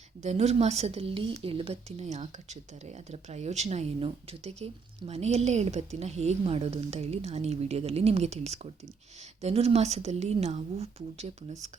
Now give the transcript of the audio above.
ಧನುರ್ಮಾಸದಲ್ಲಿ ಎಳ್ಳುಬತ್ತಿನ ಯಾಕೆ ಹಚ್ಚುತ್ತಾರೆ, ಅದರ ಪ್ರಯೋಜನ ಏನು, ಜೊತೆಗೆ ಮನೆಯಲ್ಲೇ ಎಳ್ಳುಬತ್ತಿನ ಹೇಗೆ ಮಾಡೋದು ಅಂತ ಹೇಳಿ ನಾನು ಈ ವಿಡಿಯೋದಲ್ಲಿ ನಿಮಗೆ ತಿಳಿಸ್ಕೊಡ್ತೀನಿ. ಧನುರ್ಮಾಸದಲ್ಲಿ ನಾವು ಪೂಜೆ ಪುನಸ್ಕಾರ.